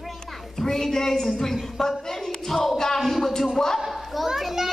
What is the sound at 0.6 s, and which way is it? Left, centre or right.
A man's voice, centre.